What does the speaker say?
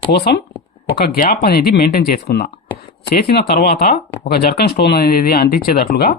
కోసం ఒక గ్యాప్ అనేది మెయింటైన్ చేసుకున్నా. చేసిన తర్వాత ఒక జర్కన్ స్టోన్ అనేది అంటించేటట్లుగా.